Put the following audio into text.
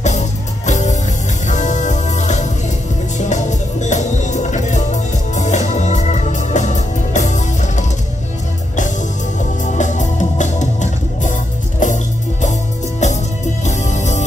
(no speech)